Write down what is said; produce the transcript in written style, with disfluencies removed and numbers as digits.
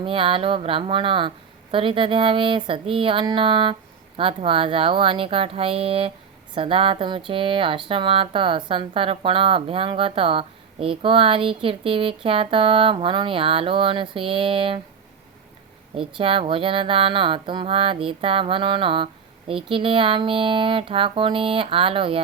आम्ही आलो ब्राह्मण, त्वरित द्यावे सती अन्न, अथवा जाऊ अनेका ठाई. सदा तुमचे आश्रमात संतर्पण अभ्यंगत, एको आली कीर्ती विख्यात, म्हणून आलो अनुसूये. इच्छा भोजनदान तुम्हा देता म्हणून, ऐकिले आम्ही ठाकोणी आलो.